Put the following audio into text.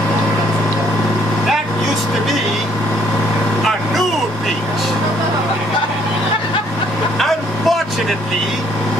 That used to be a nude beach. Unfortunately,